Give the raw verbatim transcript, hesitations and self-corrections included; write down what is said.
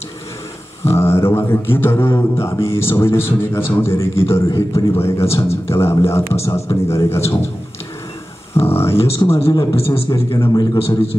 र उहाँका गीतहरू त हामी सबैले सुनेका छौँ, धेरै गीतहरू हिट पनि भएका छन्, त्यसलाई हामीले आत्मसात पनि गरेका छौँ। यश कुमारजीलाई विशेष गरिकन मैले कसरी।